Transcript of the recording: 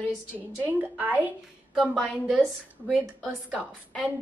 Is changing, I combine this with a scarf, and